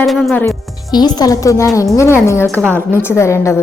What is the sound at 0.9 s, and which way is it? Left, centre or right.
A woman's voice, left.